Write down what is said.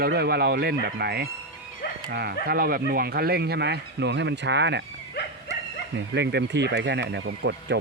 เราด้วยว่าเราเล่นแบบไหน ถ้าเราแบบหน่วงคันเร่งใช่ไหมหน่วงให้มันช้าเนี่ย นี่เร่งเต็มที่ไปแค่เนี้ยเนี่ยผมกดจม